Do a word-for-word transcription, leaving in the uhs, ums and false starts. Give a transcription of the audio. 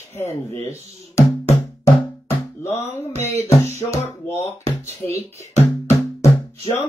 Canvas. Long may the short walk take. Jump.